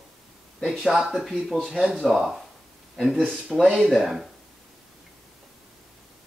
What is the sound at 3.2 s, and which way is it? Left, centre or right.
Speech, centre.